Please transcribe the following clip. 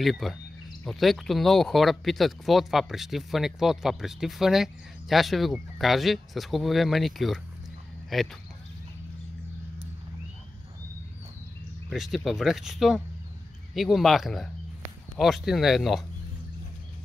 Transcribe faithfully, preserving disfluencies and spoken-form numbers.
Липа. Но тъй като много хора питат какво е това прищипване, какво е това прищипване, тя ще ви го покаже с хубавия маникюр. Ето. Прищипа връхчето и го махна. Още на едно.